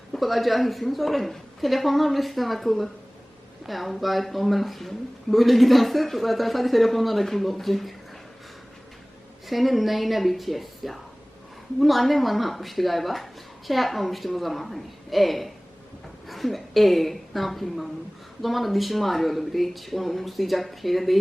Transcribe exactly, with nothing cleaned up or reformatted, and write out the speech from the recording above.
Bu kadar cahilsiniz, öğrenin. Telefonlar bile sizden akıllı. Yani bu gayet normal aslında. Böyle giderse zaten sadece telefonlar akıllı olacak. Senin neyine B T S ya? Bunu annem bana atmıştı galiba. Şey yapmamıştım o zaman hani. E. E ne yapayım ben bunu? O zaman da dişim ağrıyordu bir de, hiç onu umursayacak şeyde değil.